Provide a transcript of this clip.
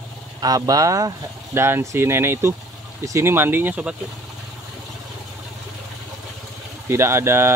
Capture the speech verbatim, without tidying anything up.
Abah dan si nenek itu di sini mandinya sobat tuh. Tidak ada.